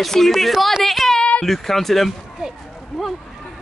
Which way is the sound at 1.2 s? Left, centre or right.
Centre.